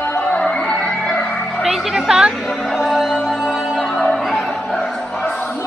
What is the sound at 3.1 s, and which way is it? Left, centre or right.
Music, centre.